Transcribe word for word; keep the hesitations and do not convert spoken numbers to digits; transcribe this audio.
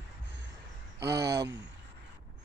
Um.